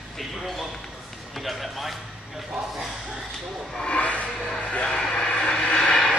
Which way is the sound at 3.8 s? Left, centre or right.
Left.